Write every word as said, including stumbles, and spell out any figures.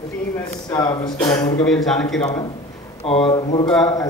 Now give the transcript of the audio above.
The team is uh, Mister Murugavel Janakiraman, or Muruga as